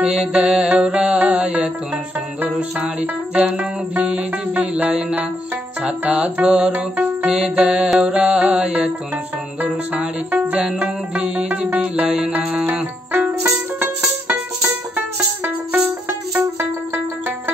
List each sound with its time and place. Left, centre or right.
0.0 s music: centre
2.8 s music: right
9.6 s music: right
10.6 s music: centre
13.1 s music: right